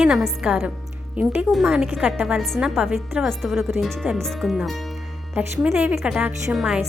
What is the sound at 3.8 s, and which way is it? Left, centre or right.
Speech, centre.